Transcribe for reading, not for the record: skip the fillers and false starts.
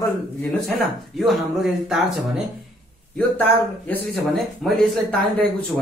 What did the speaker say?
लिनुहोस् हैन, यो हाम्रो यदि तार छ भने, यो तार यसरी छ भने मैले यसलाई तानिरहेको छु।